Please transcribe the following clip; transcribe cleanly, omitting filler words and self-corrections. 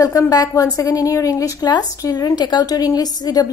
Welcome back once again in your English class. Children, take out your English CW.